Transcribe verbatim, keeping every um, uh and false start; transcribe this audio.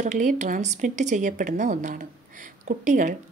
Transmit ചെയ്യപ്പെടുന്ന ഒന്നാണ്. കുട്ടികൾ.